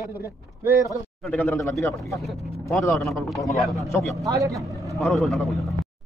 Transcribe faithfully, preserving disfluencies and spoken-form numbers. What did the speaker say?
घंटे के अंदर अंदर लग गया पड़ गया पाँच हजार का नलका कुछ और मरवा शौकिया रोज रोज नलका कोई।